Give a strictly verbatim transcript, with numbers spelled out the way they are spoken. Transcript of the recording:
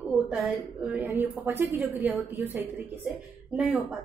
होता है, यानी अपचन की जो क्रिया होती है वो सही तरीके से नहीं हो पाती।